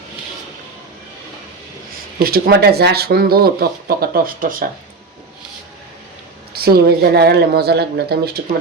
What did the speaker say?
মিষ্টি কুমারটা যা সুন্দর টকটকা টসটসা, চিংড়ি মাছ দিয়ে না রান্নলে মজা লাগবে না, তাই মিষ্টি কুমার।